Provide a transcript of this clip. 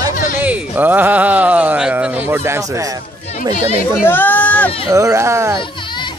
Ah, more dancers. Come in, come in, come in. All right.